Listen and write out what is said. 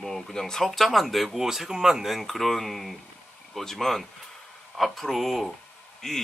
뭐 그냥 사업자만 내고 세금만 낸 그런 거지만 앞으로 이